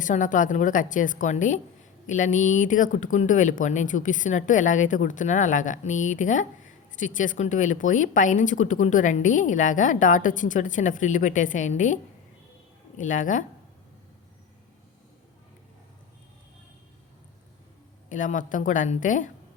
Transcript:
ఉన్న క్లాత్ని కూడా కట్ చేసుకోండి. ఇలా నీట్గా కుట్టుకుంటూ వెళ్ళిపోండి. నేను చూపిస్తున్నట్టు ఎలాగైతే కుడుతున్నానో అలాగా నీట్గా స్టిచ్ చేసుకుంటూ వెళ్ళిపోయి పైనుంచి కుట్టుకుంటూ రండి. ఇలాగా డాట్ వచ్చిన చోట చిన్న ఫ్రిల్లు పెట్టేసేయండి. ఇలాగా ఇలా మొత్తం కూడా అంతే.